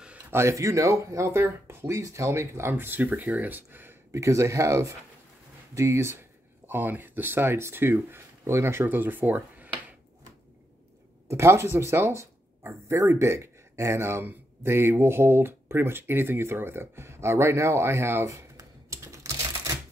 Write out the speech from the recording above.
If you know out there, please tell me, because I'm super curious, because they have D's on the sides too. Really not sure what those are for. The pouches themselves are very big, and they will hold pretty much anything you throw at them. Right now I have